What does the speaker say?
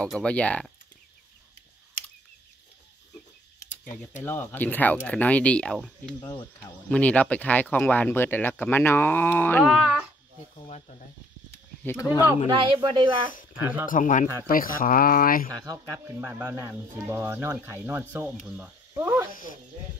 ก็บ่อยาก เจ้าอย่าไปล่อเขา กินข้าวก็น้อยเดียว กินบ่โลดข้าว มื้อนี้เราไปขายของหวานเบิดแล้วก็มานอน บ่ เฮ็ดของหวานตอนใด เฮ็ดของหวานมื้อนี้ บ่ได้ บ่ได้ว่า ของหวานไปขาย ถ้าเขากลับขึ้นบ้านบ่าวนางสิบ่นอนไข้นอนโซมพุ้นบ่ โอ้ย